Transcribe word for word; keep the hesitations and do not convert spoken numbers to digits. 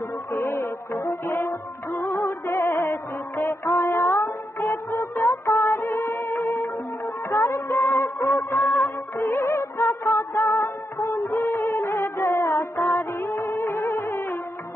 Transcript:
चुपके चुपके दूर देश से आया एक व्यापारी, करके झूठा प्रीत का सौदा पूंजी ले गया सारी।